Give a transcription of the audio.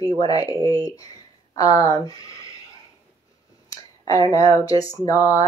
Be what I ate. I don't know, just not.